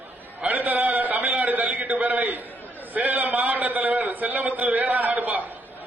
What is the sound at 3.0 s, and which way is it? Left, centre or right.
A man's voice, right.